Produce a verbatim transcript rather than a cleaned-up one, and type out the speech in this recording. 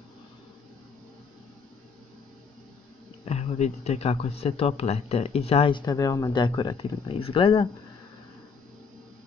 Evo vidite kako se to plete i zaista veoma dekorativno izgleda.